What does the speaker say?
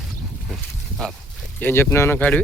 ఏం చెప్పినావు కాడివి?